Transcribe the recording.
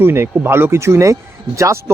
নেই, খুব ভালো কিছুই নেই, জাস্ট।